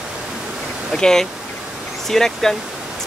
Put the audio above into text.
Okay, see you next time.